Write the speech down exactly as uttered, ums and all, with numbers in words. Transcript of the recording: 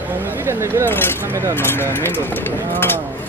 உங்கள் வீடு அந்த வீடு எல்லாமே தான் அந்த மெயின் ரோடு. ஆ.